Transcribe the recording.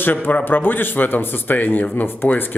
Пробудешь в этом состоянии, ну, в поиске?